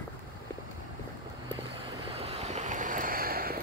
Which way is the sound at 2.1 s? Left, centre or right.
Right.